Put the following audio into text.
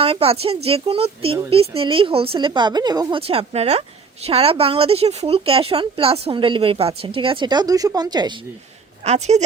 দামে পাচ্ছেন, যে কোনো 3 পিস নিলেই হোলসেলে পাবেন এবং হচ্ছে আপনারা সারা বাংলাদেশে full cash on plus home delivery পাচ্ছেন, ঠিক আছে? এটাও 250। আজকে।